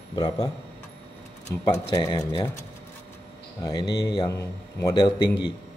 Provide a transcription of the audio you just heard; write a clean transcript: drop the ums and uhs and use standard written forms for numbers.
Berapa? 4 cm ya. Nah, ini yang model tinggi.